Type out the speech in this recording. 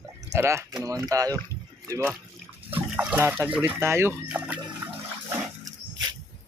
Tara, doon naman tayo. Diba? Latag ulit tayo.